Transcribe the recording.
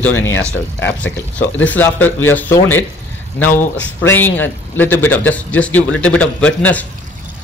Without any obstacle. So this is after we have sown it. Now spraying a little bit of, just give a little bit of wetness.